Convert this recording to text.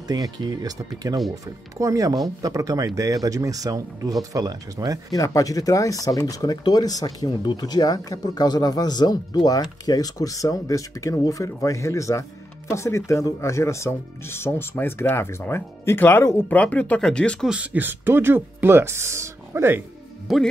Tem aqui esta pequena woofer. Com a minha mão dá para ter uma ideia da dimensão dos alto-falantes, não é? E na parte de trás, além dos conectores, aqui um duto de ar, que é por causa da vazão do ar que a excursão deste pequeno woofer vai realizar, facilitando a geração de sons mais graves, não é? E claro, o próprio toca-discos Studio Plus. Olha aí, bonito.